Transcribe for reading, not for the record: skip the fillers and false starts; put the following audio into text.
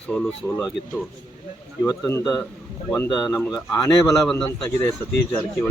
ಸೋಲು ಸೋಲು ಆಗಿತ್ತು. ಇವತ್ತಿಂದ ಒಂದು ನಮ್ಗೆ ಆನೆ ಬಲ ಬಂದಂತಾಗಿದೆ ಸತೀಶ್ ಜಾರಕಿಹೊಳಿ.